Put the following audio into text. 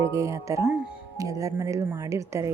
ಹೋಳಿಗೆ ಆ ಥರ ಎಲ್ಲರ ಮನೇಲೂ ಮಾಡಿರ್ತಾರೆ.